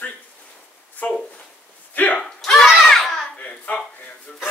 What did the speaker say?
3, 4, here! And up, hands in front.